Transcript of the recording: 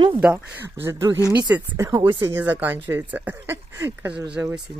Ну да, вже другий місяць осені закінчується. Каже, вже осінь.